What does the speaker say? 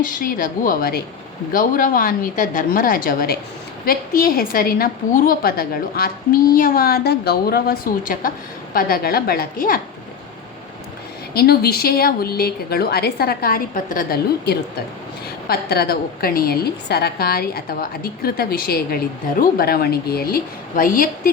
ಶ್ರೀ ರಘು ಅವರೇ, ಗೌರವಾನ್ವಿತ ಧರ್ಮರಾಜ್ ಅವರೇ. ವ್ಯಕ್ತಿಯ ಹೆಸರಿನ ಪೂರ್ವ ಪದಗಳು ಆತ್ಮೀಯವಾದ ಗೌರವ ಸೂಚಕ ಪದಗಳ ಬಳಕೆಯಾಗ್ತದೆ. ಇನ್ನು ವಿಷಯ ಉಲ್ಲೇಖಗಳು ಅರೆ ಸರಕಾರಿ ಪತ್ರದಲ್ಲೂ ಇರುತ್ತದೆ. ಪತ್ರದ ಒಕ್ಕಣೆಯಲ್ಲಿ ಸರಕಾರಿ ಅಥವಾ ಅಧಿಕೃತ ವಿಷಯಗಳಿದ್ದರೂ ಬರವಣಿಗೆಯಲ್ಲಿ ವೈಯಕ್ತಿಕ.